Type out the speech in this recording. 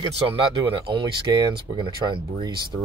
So I'm not doing it only scans. We're going to try and breeze through.